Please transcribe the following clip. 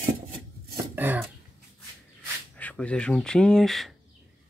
As coisas juntinhas.